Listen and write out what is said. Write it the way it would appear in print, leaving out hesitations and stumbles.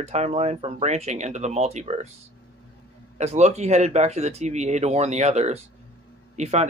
Timeline from branching into the multiverse. As Loki headed back to the TVA to warn the others, he found